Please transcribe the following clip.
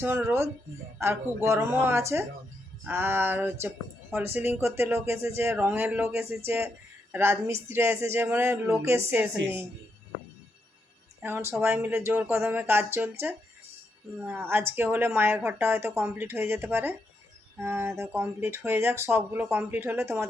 ভীষণ রোদ আর খুব গরমও আছে। আর হচ্ছে ফল সিলিং করতে লোক এসেছে, রঙের লোক এসেছে, রাজমিস্ত্রিরা এসেছে, মানে লোকের শেষ নেই। এখন সবাই মিলে জোর কদমে কাজ চলছে। আজকে হলে মায়ের ঘরটা হয়তো কমপ্লিট হয়ে যেতে পারে। তো কমপ্লিট হয়ে যাক, সবগুলো কমপ্লিট হলে তোমাদের।